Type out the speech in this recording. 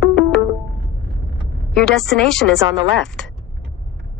Your destination is on the left.